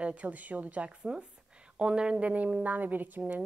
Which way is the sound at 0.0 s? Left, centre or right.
Right.